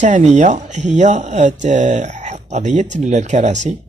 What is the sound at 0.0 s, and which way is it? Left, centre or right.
Speech, right.